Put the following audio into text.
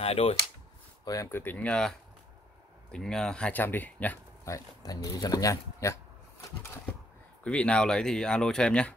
Hai đôi. Thôi em cứ tính 200 đi nhá. Đấy, thành lý cho nó nhanh nhá. Quý vị nào lấy thì alo cho em nhé.